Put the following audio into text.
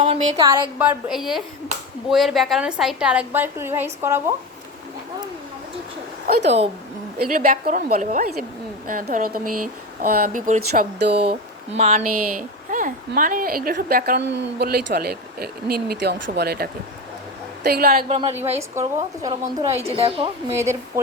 আমার মেয়েকে আরেকবার এই যে বইয়ের ব্যাকরণের সাইডটা আরেকবার একটু রিভাইজ করাবো। ওই তো এগুলো ব্যাকরণ বলে বাবা। এই যে ধরো তুমি বিপরীত শব্দ, মানে, হ্যাঁ মানে এগুলো সব ব্যাকরণ বললেই চলে, নির্মিত অংশ বলে এটাকে। তো এগুলো আরেকবার আমরা রিভাইজ করবো। তো চলো বন্ধুরা, এই যে দেখো মেয়েদের।